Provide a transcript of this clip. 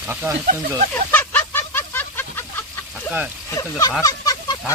아까 했던 거 다.